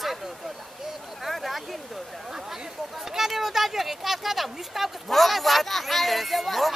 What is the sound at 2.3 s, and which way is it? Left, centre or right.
Speech, centre.